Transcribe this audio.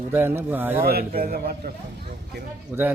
ఉదయాన్నే హైదరాబాద్ వెళ్ళిపోయారు. ఉదయాన్నే.